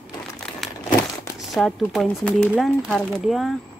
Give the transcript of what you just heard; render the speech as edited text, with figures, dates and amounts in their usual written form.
1.9 harga dia.